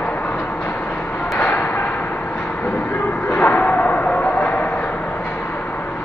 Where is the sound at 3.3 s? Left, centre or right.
Centre.